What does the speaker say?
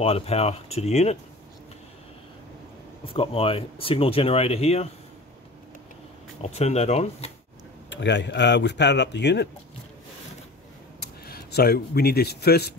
Apply the power to the unit. I've got my signal generator here. I'll turn that on. Okay, we've powered up the unit. So we need to first